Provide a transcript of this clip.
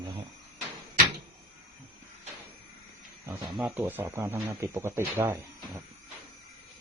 นะฮะ เราสามารถตรวจสอบการทำงานผิดปกติได้นะครับ